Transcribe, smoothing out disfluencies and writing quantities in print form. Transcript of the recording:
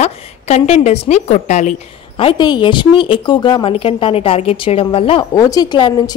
కంటెండర్స్ని కొట్టాలి. అయితే యష్మి ఎక్కువగా మణికంఠాన్ని టార్గెట్ చేయడం వల్ల ఓజీ క్లాన్ నుంచి